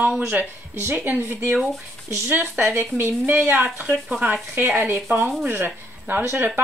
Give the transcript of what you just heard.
J'ai une vidéo juste avec mes meilleurs trucs pour encrer à l'éponge. Alors là, je